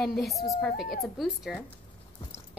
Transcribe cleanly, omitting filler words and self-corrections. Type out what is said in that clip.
And this was perfect. It's a booster.